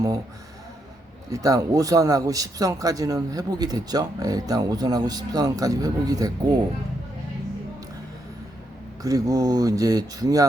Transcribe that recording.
뭐 일단 5선하고 10선까지는 회복이 됐죠. 예, 일단 5선하고 10선까지 회복이 됐고, 그리고 이제 중요한